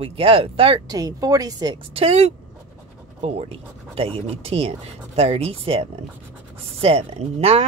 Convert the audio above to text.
We go. 13, 46, 2, 40. They give me 10, 37, 7, 9.